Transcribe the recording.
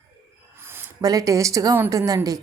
భలే టేస్ట్గా ఉంటుందండి.